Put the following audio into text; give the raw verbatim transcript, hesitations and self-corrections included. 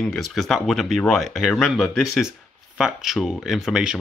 Because that wouldn't be right. Okay, remember, this is factual information.